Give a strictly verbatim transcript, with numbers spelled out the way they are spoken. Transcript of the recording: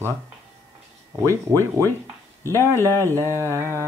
Ла. Ой, ой, ой. Ля-ля-ля.